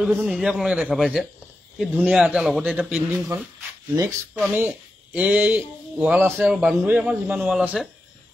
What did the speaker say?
পৰিৱেশটো নিজে আপোনালোকে দেখা পাইছে কি ধুনীয়া। এটা লগতে এতিয়া পেইণ্টিংখন। নেক্সট আমি এই ৱাল আছে আৰু বাউণ্ডেৰী আমাৰ যিমান ৱাল আছে।